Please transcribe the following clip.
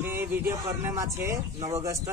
ये वीडियो करने मा छे 9 अगस्त।